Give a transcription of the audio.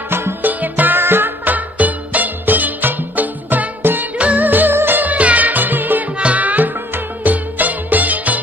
Nama. Sugan teh.